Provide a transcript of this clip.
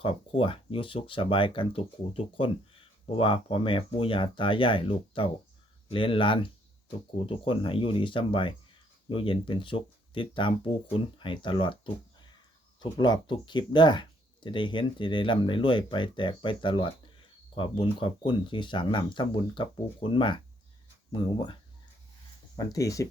ครอบครัวอยู่สุขสบายกันทุกคู่ทุกคน บ่ว่าพ่อแม่ปู่ย่าตายาย ลูกเต้าเหลนหลาน ทุกคู่ทุกคนให้อยู่ดีสำบาย อยู่เย็นเป็นสุข ติดตามปู่ขุนให้ตลอดทุกรอบทุกคลิปเด้อ จะได้เห็น จะได้ร่ำได้รวยไปแตกไปตลอด ขอบบุญขอบคุณที่สร้างน้ำทำบุญกับปู่ขุนมา มื้อวันที่